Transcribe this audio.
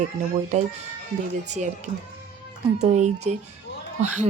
Cake নেবো, এটাই ভেবেছি আর কি। তো এই যে।